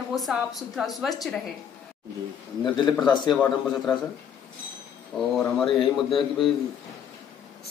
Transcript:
वो साफ सुथरा स्वच्छ रहे। जी, निर्दलीय प्रत्याशी वार्ड नंबर 17 से, और हमारे यही मुद्दे हैं कि भाई।